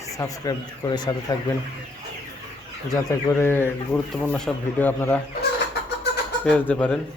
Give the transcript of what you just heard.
Subscribe করে সাথে থাকবেন, যাতে করে গুরুত্বপূর্ণ সব ভিডিও আপনারা পেয়ে যেতে পারেন।